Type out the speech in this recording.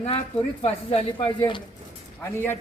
त्यांना त्वरित फाशी झाली पाहिजे आणि या.